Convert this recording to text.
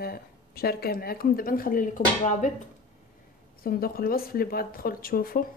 مشاركة معكم. دابا نخلي لكم الرابط صندوق الوصف اللي بغات تدخل تشوفوا.